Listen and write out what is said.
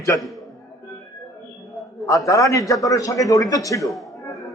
নির্যাতিত, আর যারা নির্যাতনের সঙ্গে জড়িত ছিল।